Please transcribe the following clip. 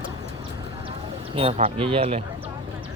เนี่ยผักเยอะแยะเลย